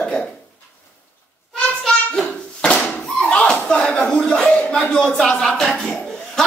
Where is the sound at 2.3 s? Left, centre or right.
Centre.